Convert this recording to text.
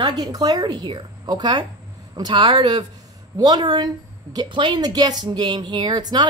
Not getting clarity here, okay? I'm tired of wondering, playing the guessing game here. It's not